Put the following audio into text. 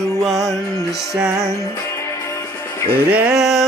Understand that.